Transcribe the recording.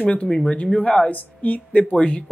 Investimento mínimo é de R$ 1.000 e depois de